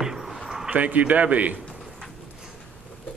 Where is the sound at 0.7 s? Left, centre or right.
Right.